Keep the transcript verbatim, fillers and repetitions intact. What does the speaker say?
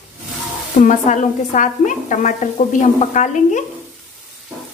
तो मसालों के साथ में टमाटर को भी हम पका लेंगे।